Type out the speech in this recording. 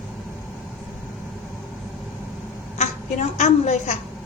อ่ะพี่น้องอ้ำเลยค่ะ